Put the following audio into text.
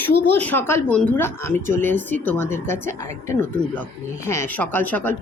শুভ সকাল বন্ধুরা, আমি চলে এসেছি তোমাদের কাছে আরেকটা নতুন ব্লগ নিয়ে। হ্যাঁ, সকাল সকাল।